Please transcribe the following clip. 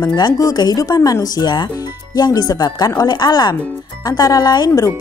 Mengganggu kehidupan manusia yang disebabkan oleh alam, antara lain berupa